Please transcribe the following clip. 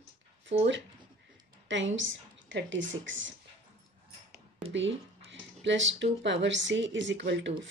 4 times 36. B plus 2 power c is equal to.